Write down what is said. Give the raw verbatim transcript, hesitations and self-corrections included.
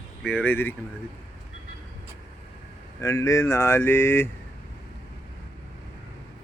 Clear ചെയ്തിരിക്കുന്നത്. രണ്ട് നാല്.